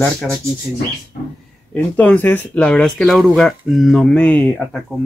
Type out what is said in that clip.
Cada 15 días. Entonces, la verdad es que la oruga no me atacó.